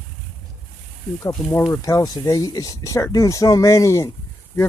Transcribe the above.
Do a couple more rappels today. You start doing so many and you're